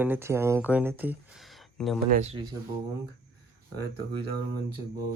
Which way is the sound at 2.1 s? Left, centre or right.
Right.